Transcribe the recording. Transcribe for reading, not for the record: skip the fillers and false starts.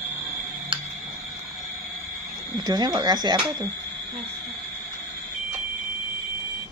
Hidungnya mau kasih apa tuh?